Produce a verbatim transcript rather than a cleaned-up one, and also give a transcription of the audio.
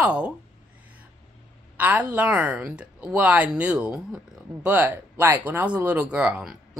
I learned, well, I knew, but like when I was a little girl,